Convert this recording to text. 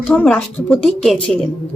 প্রথম রাষ্ট্রপতি কে ছিলেন?